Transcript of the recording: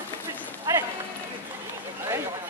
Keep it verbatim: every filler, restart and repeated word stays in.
Allez.